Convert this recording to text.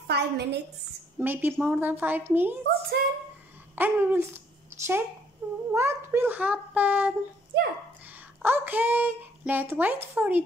5 minutes. Maybe more than 5 minutes. Or 10. And we will check what will happen. Yeah. Okay, let's wait for it.